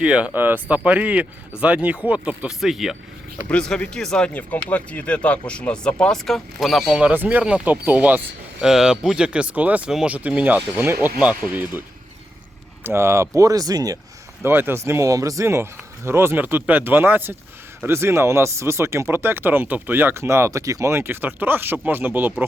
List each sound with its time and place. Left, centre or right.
0.0 s speech: centre
0.3 s speech: right
2.6 s speech: centre
3.5 s speech: centre
4.4 s speech: left; by 6.9 s centre
7.1 s speech: right
8.6 s speech: centre
10.8 s speech: right
11.2 s speech: right
12.8 s speech: right
14.4 s speech: right
20.9 s speech: right